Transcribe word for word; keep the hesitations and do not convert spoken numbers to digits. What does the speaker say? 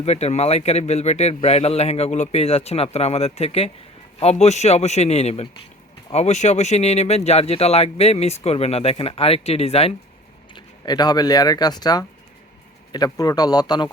ভেলভেটের মালাইকারি ভেলভেটের bridal লেহেঙ্গাগুলো পেয়ে যাচ্ছেন আপনারা আমাদের থেকে। অবশ্যই অবশ্যই নিয়ে নেবেন, অবশ্যই অবশ্যই নিয়ে নেবেন। যার যেটা লাগবে মিস করবেন না। দেখেন আরেকটি ডিজাইন, এটা হবে লেয়ারের কাজটা, এটা পুরোটা লতানো।